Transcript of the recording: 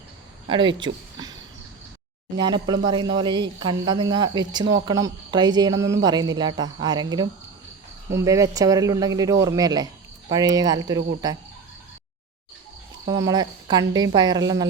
അവിടെ വെച്ചു. ഞാനെപ്പോഴും പറയുന്ന പോലെ ഈ കണ്ട നിങ്ങൾ വെച്ച് നോക്കണം, ട്രൈ ചെയ്യണം എന്നൊന്നും പറയുന്നില്ല കേട്ടോ. ആരെങ്കിലും മുമ്പേ വെച്ചവരെല്ലാം ഉണ്ടെങ്കിൽ ഒരു ഓർമ്മയല്ലേ പഴയ കാലത്തൊരു കൂട്ടാൻ. അപ്പോൾ നമ്മളെ കണ്ടയും പയറെല്ലാം നല്ല.